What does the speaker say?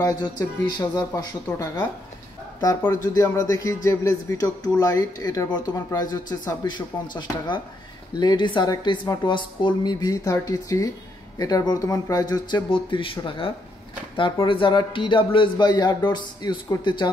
Price হচ্ছে 20,500 টাকা। তারপরে যদি আমরা দেখি জেবলেস বিটক 2 লাইট, এটার বর্তমান প্রাইস হচ্ছে 2650 টাকা। লেডিস আর একটা স্মার্ট ওয়াচ কলমি V33, এটার বর্তমান প্রাইস হচ্ছে 3200 টাকা। তারপরে যারা TWS বা এয়ারডটস ইউজ করতে চান।